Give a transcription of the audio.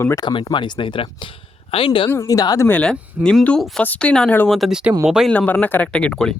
ಬಂದ್ಬಿಟ್ಟು ಕಮೆಂಟ್ ಮಾಡಿ ಸ್ನೇಹಿತರೆ. ಆ್ಯಂಡ್ ಇದಾದ ಮೇಲೆ ನಿಮ್ಮದು ಫಸ್ಟೇ ನಾನು ಹೇಳುವಂಥದ್ದಿಷ್ಟೇ, ಮೊಬೈಲ್ ನಂಬರ್ನ ಕರೆಕ್ಟಾಗಿ ಇಟ್ಕೊಳ್ಳಿ.